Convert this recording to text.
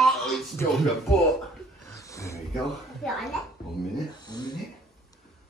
Oh, it's still good, but there we go. 1 minute, 1 minute.